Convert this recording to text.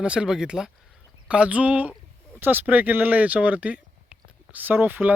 नसेल बघितला. काजूचा स्प्रे केलेला आहे याच्यावरती सर्व फुलां.